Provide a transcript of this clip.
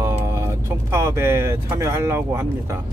총파업에 참여하려고 합니다.